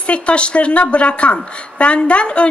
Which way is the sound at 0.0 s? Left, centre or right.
Left.